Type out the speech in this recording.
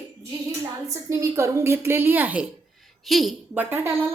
जी ही लाल चटणी मी करून घेतलेली आहे ही बटाट्याला.